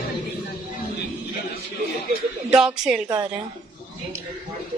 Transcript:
Dog cell कर रहे हैं।